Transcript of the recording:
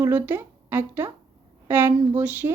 চুলোতে একটা প্যান বসিয়ে।